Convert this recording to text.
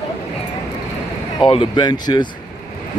All the benches.